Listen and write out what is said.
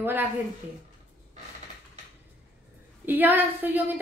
A la gente. Y ahora soy yo.